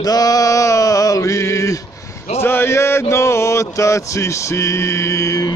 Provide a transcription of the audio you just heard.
Dali, zajedno otac i sin.